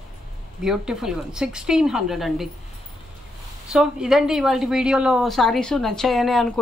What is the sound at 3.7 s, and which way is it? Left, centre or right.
A woman's voice, centre.